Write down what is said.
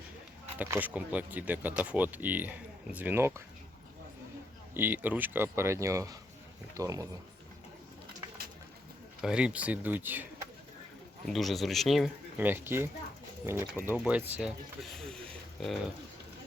Також в комплекті йде катафот і дзвінок, і ручка переднього тормозу. Гріпси йдуть дуже зручні, м'які, мені подобається.